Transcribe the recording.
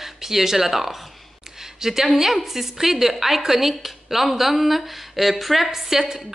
Puis je l'adore. J'ai terminé un petit spray de Iconic London Prep Set.